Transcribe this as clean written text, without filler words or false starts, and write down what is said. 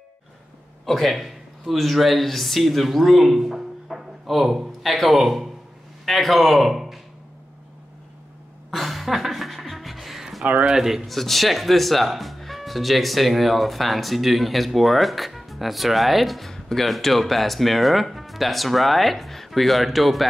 Okay, who's ready to see the room? Oh, Echo. Echo. Alrighty, so check this out. So Jake's sitting there all fancy doing his work. That's right. We got a dope ass mirror. That's right. We got a dope